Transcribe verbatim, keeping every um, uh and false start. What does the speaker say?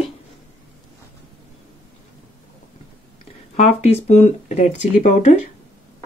Half teaspoon red chilli powder.